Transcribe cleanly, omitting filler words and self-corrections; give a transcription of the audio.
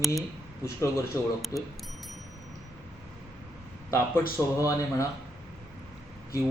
मी पुष्कळ वर्ष ओळखतोय. तापट स्वभावाने म्हणा.